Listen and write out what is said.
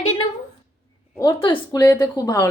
ওর তো স্কুলে যেতে খুব ভালো।